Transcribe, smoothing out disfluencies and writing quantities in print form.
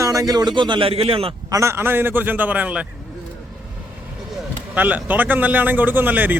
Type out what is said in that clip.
ആണെങ്കിൽ ഒടുക്കം നല്ലതായിരിക്കും അല്ലേ അണ്ണാ? അണ്ണാ, ഇതിനെക്കുറിച്ച് എന്താ പറയാനുള്ളത്? നല്ല തുടക്കം നല്ലതാണെങ്കിൽ ഒടുക്കം നല്ലതായിരിക്കും.